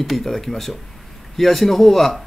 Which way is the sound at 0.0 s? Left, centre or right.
Centre.